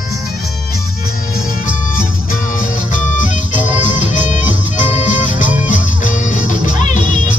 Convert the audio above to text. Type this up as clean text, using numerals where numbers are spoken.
(no speech)